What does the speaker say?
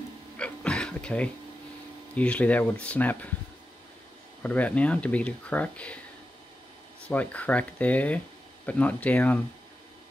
Okay, usually that would snap right about now to be a crack. Slight crack there, but not down.